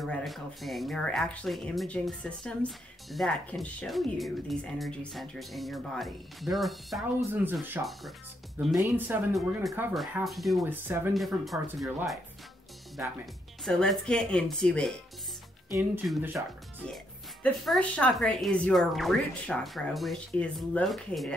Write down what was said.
Theoretical thing. There are actually imaging systems that can show you these energy centers in your body. There are thousands of chakras. The main 7 that we're going to cover have to do with 7 different parts of your life. That many. So let's get into it. Into the chakras. Yes. The first chakra is your root chakra, which is located